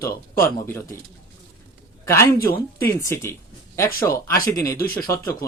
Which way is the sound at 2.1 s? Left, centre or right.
Centre.